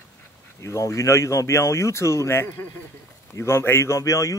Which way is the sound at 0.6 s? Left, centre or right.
Left.